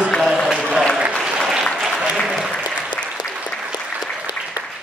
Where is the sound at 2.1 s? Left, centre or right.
Centre.